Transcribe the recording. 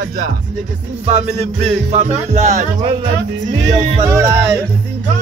Family big, family large. TBL for life.